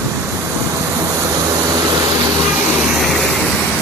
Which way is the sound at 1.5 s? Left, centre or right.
Right.